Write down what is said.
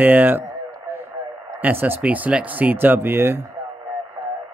Here, SSB select CW.